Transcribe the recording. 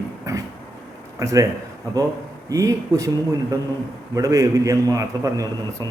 മനസ്സിലായോ? അപ്പോൾ ഈ കുശുമ്പും കുഞ്ഞിട്ടൊന്നും ഇവിടെ വേവില്ല എന്ന് മാത്രം പറഞ്ഞുകൊണ്ട് നിങ്ങൾ.